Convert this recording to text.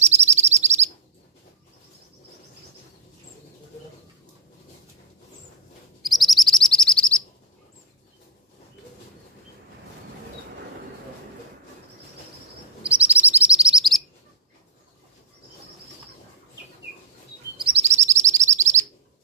(no speech)